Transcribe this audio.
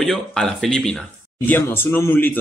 Pollo a la filipina. Limpiamos unos muslitos.